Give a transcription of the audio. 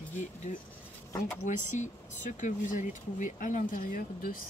Donc voici ce que vous allez trouver à l'intérieur de